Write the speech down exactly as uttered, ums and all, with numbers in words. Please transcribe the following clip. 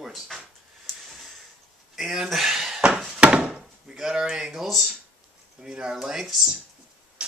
Boards. And we got our angles, I mean our lengths.